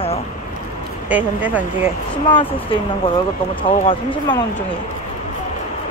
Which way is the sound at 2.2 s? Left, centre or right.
Centre.